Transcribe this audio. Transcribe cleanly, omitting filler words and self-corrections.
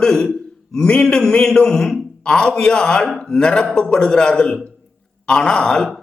மீண்டும் மீண்டும் ஆவியால் நிரப்பப்படுகிறார்கள். ஆனால்